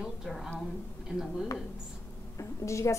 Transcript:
Shelter on in the woods. Did you guys